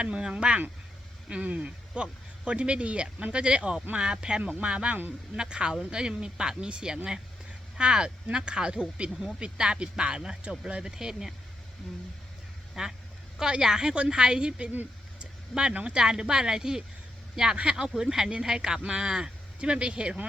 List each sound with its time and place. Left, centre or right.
0.0 s speech: centre
1.3 s speech: right; by 11.3 s centre
12.8 s speech: centre
15.2 s a sound: centre
15.7 s speech: right